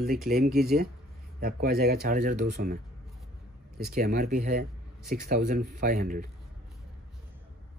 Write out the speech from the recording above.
जल्दी क्लेम कीजिए, आपको आ जाएगा 4200 में। इसकी MRP है 6500।